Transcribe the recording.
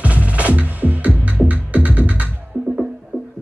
(no speech)